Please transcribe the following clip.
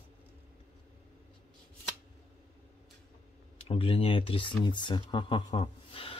Удлиняет ресницы. Ха-ха-ха.